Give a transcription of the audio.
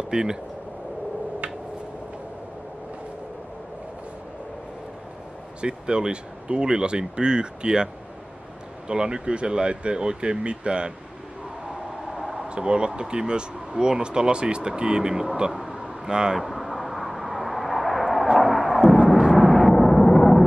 Sitten olisi tuulilasin pyyhkiä. Tuolla nykyisellä ei tee oikein mitään. Se voi olla toki myös huonosta lasista kiinni, mutta näin.